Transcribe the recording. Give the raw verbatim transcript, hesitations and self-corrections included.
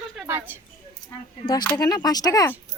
দশ টাকা না পাঁচ টাকা?